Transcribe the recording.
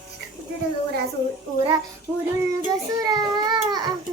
ഉരുൾഗസുര.